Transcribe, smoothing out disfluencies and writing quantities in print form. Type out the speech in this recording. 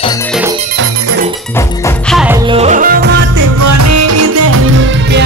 Hello, ମତେ ବନେଇ ଦେଲୁ।